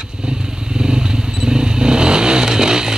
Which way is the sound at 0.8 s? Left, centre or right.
Right.